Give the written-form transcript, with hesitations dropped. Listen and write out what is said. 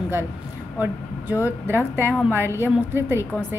और जो दरख्त हैं, हमारे लिए मुख्तलिफ़ तरीक़ों से।